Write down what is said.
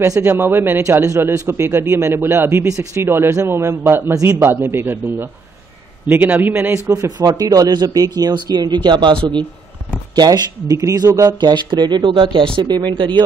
पैसे जमा हुए, मैंने $40 इसको पे कर दिए, मैंने बोला अभी भी $60 है, वो मैं मजीद बाद में पे कर दूंगा, लेकिन अभी मैंने इसको $40 जो पे किए हैं उसकी एंट्री क्या पास होगी? कैश डिक्रीज होगा, कैश क्रेडिट होगा, कैश से पेमेंट करिए।